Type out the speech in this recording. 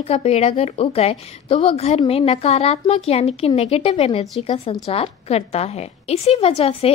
का पेड़ अगर उगाए तो वो घर में नकारात्मक यानी कि नेगेटिव एनर्जी का संचार करता है। इसी वजह से